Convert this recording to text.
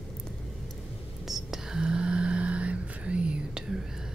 It's time for you to rest.